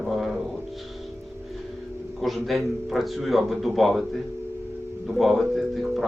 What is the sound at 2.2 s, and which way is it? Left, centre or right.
A man's voice, centre.